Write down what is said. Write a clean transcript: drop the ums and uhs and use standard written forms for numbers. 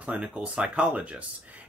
Clinical psychologists.